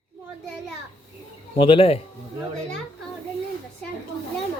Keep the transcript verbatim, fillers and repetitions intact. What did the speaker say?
മുതല. മുതലേ. മുതല അവിടെ പക്ഷെ അടിയിലാണ്.